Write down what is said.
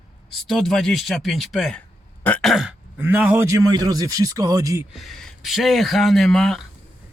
125P. Na chodzie, moi drodzy, wszystko chodzi. Przejechane ma.